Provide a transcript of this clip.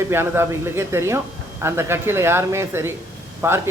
அனுதாபிகளுக்கே தெரியும். அந்த கட்சியில் யாருமே சரி பார்ட்டி.